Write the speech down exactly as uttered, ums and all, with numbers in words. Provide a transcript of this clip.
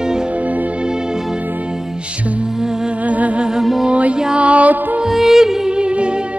为什么要对你？